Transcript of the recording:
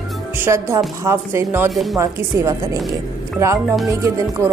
श्रद्धा भाव से 9 दिन मां की सेवा करेंगे। रामनवमी के दिन।